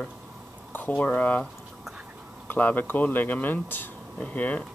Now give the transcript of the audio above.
Coracoclavicular ligament right here.